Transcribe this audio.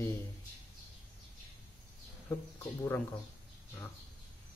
Hup, kok buram kau? Nah.